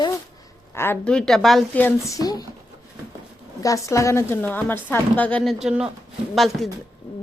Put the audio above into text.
আর দুইটা বালতি আনছি গাছ লাগানোর জন্য, আমার ছাদ বাগানের জন্য বালতি।